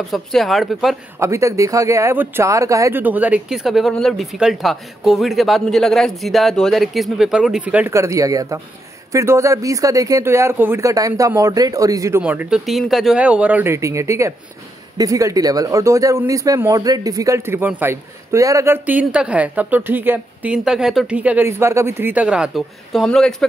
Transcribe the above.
सबसे hard paper अभी तक देखा गया है वो 4 का है, जो 2021 का पेपर मतलब डिफिकल्ट था। कोविड के बाद मुझे लग रहा है सीधा 2021 में पेपर को डिफिकल्ट कर दिया गया था। फिर 2020 का देखें तो यार कोविड का टाइम था, मॉडरेट और easy to moderate, तो 3 का जो है ओवरऑल रेटिंग है, ठीक है, डिफिकल्टी लेवल। और 2019 में मॉडरेट डिफिकल्ट 3.5। तो यार अगर 3 तक है तब तो ठीक है, 3 तक है तो ठीक है, अगर इस बार का भी 3 तक रहा तो हम लोग एक्सपेक्ट।